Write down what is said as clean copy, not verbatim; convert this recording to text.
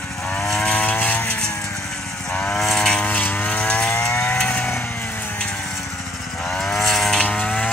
(no speech)